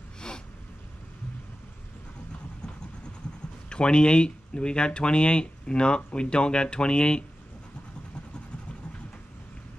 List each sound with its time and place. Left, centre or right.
3.6 s speech: centre